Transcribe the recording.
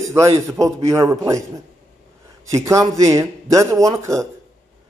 This lady is supposed to be her replacement. She comes in, doesn't want to cook.